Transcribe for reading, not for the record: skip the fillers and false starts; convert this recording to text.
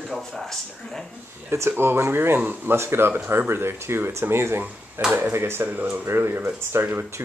Go faster, eh? Yeah. Well, when we were in Musquodoboit Harbour there too, it's amazing. I think I said it a little bit earlier, but it started with two